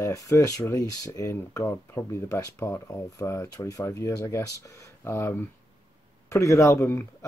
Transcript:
First release in, God, probably the best part of 25 years, I guess. Pretty good album.